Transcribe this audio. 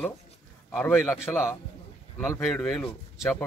60,47,000 చేప.